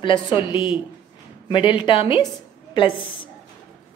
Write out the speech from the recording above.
Plus only. Middle term is plus.